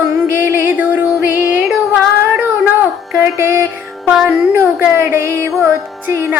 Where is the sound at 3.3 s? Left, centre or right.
Right.